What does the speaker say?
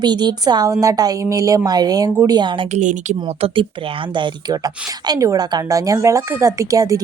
Periods ആവുന്ന ടൈമിൽ മഴയും കൂടിയാണെങ്കിൽ എനിക്ക് മൊത്തത്തിൽ പ്രാന്തായിരിക്കും കേട്ടോ. അതിന്റെ കൂടെ കണ്ടോ, ഞാൻ വിളക്ക് കത്തിക്കാതിരിക്കും.